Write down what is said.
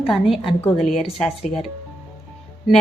తానే అనుకోగలిగారు శాస్త్రి గారు.